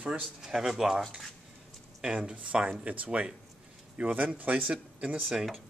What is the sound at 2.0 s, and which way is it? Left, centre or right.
Speech, right.